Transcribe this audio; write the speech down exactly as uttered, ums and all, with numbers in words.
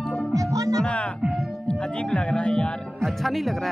थोड़ा अजीब लग रहा है यार। अच्छा नहीं लग रहा है।